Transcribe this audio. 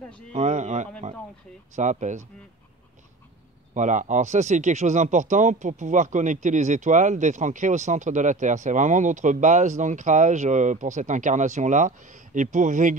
Ouais, en même temps ancré. Ça apaise. Voilà. Alors ça, c'est quelque chose d'important pour pouvoir connecter les étoiles, d'être ancré au centre de la Terre. C'est vraiment notre base d'ancrage pour cette incarnation-là et pour régler.